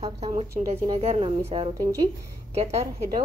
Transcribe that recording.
ሀብታሞች እንደዚህ ነገር ነው የሚሰሩት እንጂ ገጠር ሂደው።